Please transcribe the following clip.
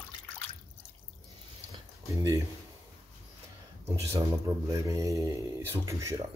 Quindi non ci saranno problemi, i succhi usciranno.